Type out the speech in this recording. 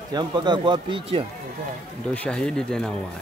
Mpaka kwa picha. Ndio shahidi tena wa.